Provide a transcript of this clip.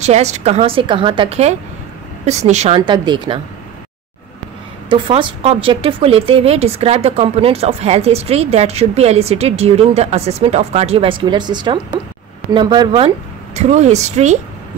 Chest कहाँ से कहाँ तक है उस निशान तक देखना। तो फर्स्ट ऑब्जेक्टिव को लेते हुए describe the components of health history that should be elicited during the assessment of cardiovascular system. Number 1, through history.